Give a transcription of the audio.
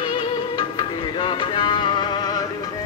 तेरा प्यार।